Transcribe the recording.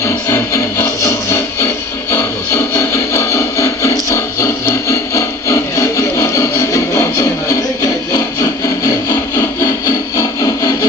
Instead of going to Goshen. Is that what you meant? I think I did. Yeah.